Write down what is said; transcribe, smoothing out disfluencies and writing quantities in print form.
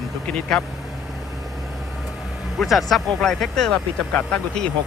ทุกชนิดครับ บริษัทซับโคไฟแท็กเตอร์มาปีจำกัดตั้งอยู่ที่